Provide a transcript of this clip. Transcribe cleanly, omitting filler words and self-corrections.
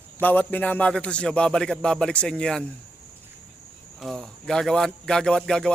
Bawat minamarites nyo, babalik at babalik sa inyo yan. Oh, gagawa, gagawa at gagawa.